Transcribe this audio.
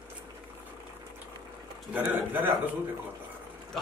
미나리는 안 넣어줘도 될 것 같다.